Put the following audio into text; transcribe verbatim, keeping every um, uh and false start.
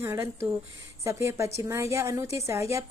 หารันตุสพเพปัจฉิมายะอนุทิสายะ